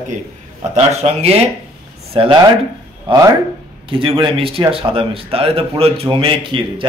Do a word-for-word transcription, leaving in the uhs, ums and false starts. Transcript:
আর তার সঙ্গে স্যালাড আর খেজুর গুড়ের মিষ্টি আর সাদা মিষ্টি, তাহলে তো পুরো জমে ক্ষীর।